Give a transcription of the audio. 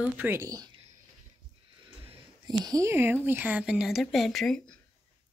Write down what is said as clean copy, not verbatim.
Pretty. And here we have another bedroom.